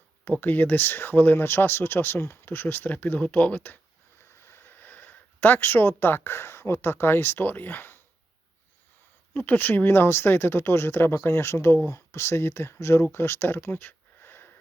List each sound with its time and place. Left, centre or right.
0.3 s speech: left
4.4 s speech: left
9.3 s speech: left